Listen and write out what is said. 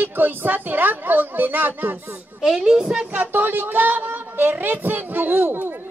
Izatera kondenatuz. Eliza Katolika erretzen dugu.